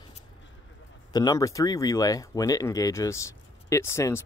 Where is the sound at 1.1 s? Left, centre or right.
Centre.